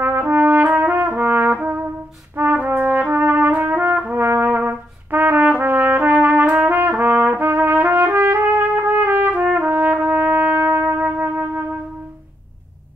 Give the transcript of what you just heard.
(no speech)